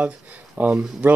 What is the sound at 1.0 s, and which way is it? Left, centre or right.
Speech, right.